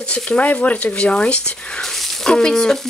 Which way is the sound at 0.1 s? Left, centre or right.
Left.